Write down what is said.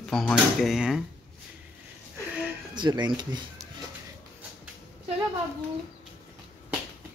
पहुंच गए हैं, चलेंगे। चलो बाबू।